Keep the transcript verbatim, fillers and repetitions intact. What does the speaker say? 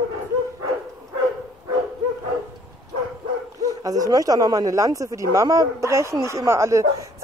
Also ich möchte auch noch mal eine Lanze für die Mama brechen. Nicht immer alle.